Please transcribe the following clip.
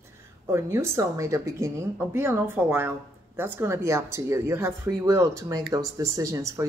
Or new soulmate a beginning, or be alone for a while. That's going to be up to you. You have free will to make those decisions for